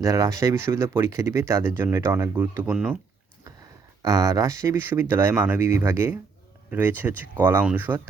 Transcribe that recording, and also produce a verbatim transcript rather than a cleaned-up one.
যারা রাজশাহী বিশ্ববিদ্যালয়ে পরীক্ষা দিবে তাদের জন্য এটা অনেক গুরুত্বপূর্ণ। রাজশাহী বিশ্ববিদ্যালয়ে মানবিক বিভাগে রয়েছে হচ্ছে কলা অনুষদ।